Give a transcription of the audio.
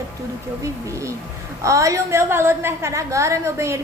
Tudo que eu vivi. Olha o meu valor de mercado agora, meu bem. Ele